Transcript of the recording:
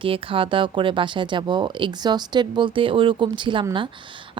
গিয়ে খাওয়া দাওয়া করে বাসায় যাব। এক্সস্টেড বলতে ওইরকম ছিলাম না।